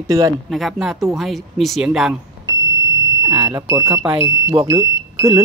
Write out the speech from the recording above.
เตือนนะครับ หน้าตู้ให้มีเสียงดัง เรากดเข้าไปบวกหรือขึ้นหรือ